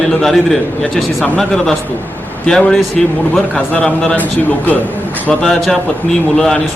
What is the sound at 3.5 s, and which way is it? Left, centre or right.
Speech, left.